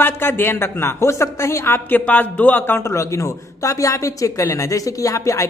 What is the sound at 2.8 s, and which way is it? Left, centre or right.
A man's voice, left.